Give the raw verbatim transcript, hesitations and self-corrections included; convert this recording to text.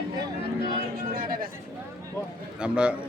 আমরা।